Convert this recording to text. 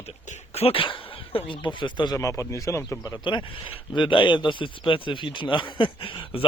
Kwoka, poprzez to, że ma podniesioną temperaturę, wydaje dosyć specyficzny.